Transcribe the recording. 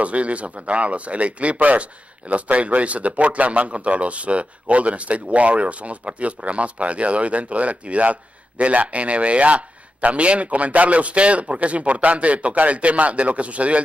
Los Grizzlies se enfrentarán a los LA Clippers. Los Trail Blazers de Portland van contra los Golden State Warriors. Son los partidos programados para el día de hoy dentro de la actividad de la NBA. También comentarle a usted, porque es importante tocar el tema de lo que sucedió el